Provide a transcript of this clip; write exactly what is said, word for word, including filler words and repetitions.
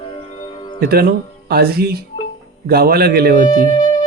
मित्रांनो, आजही गावाला गेल्यावरती.